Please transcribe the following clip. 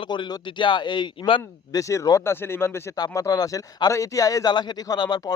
কৰিলোঁ, তেতিয়া এই ইমান বেছি ৰ'দ নাছিল, ইমান বেছি তাপমাত্ৰা নাছিল। আৰু এতিয়া এই জ্বালা খেতিখন আমাৰ।